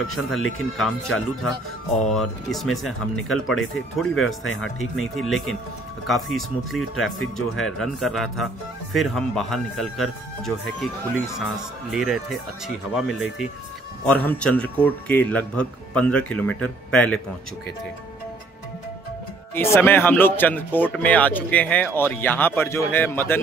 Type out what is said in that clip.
था, लेकिन काम चालू था और इसमें से हम निकल पड़े थे। थोड़ी व्यवस्था यहाँ ठीक नहीं थी, लेकिन काफ़ी स्मूथली ट्रैफिक जो है रन कर रहा था। फिर हम बाहर निकलकर जो है कि खुली सांस ले रहे थे, अच्छी हवा मिल रही थी और हम चंद्रकोट के लगभग 15 किलोमीटर पहले पहुंच चुके थे। इस समय हम लोग चंद्रकोट में आ चुके हैं और यहाँ पर जो है मदन।